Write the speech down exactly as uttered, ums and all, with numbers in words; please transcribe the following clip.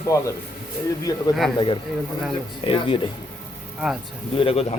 পাওয়া যাবে। এই যে দুই একটা করে ধান থাকে আর কি। এগুলো তো ধান। এই দুইটা। আচ্ছা। দুই একটা করে ধান।